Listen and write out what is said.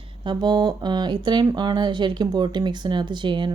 അപ്പോൾ ഇത്രയും ആണ് ശരിക്കും പോട്ടി മിക്സിനകത്ത് ചെയ്യാൻ.